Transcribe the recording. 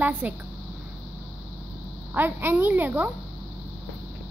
Classic or any Lego.